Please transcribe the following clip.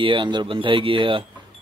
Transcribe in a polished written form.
અંદર બંધાઈ ગઈ છે.